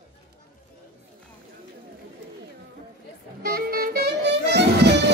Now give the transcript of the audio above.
(no speech)